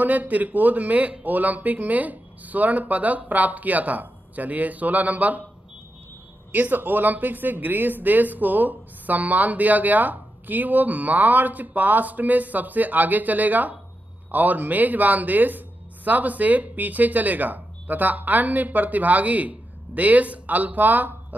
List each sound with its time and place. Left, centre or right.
0.0 s speech: right
6.5 s speech: right